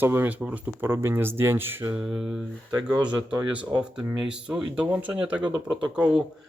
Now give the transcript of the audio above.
Sposobem jest po prostu porobienie zdjęć tego, że to jest o w tym miejscu i dołączenie tego do protokołu.